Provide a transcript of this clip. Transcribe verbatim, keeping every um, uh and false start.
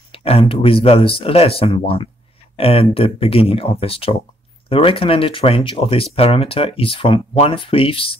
and with values less than one at the beginning of the stroke. The recommended range of this parameter is from one fifth.